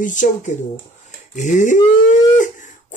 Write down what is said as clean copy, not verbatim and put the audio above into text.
いちゃうけど、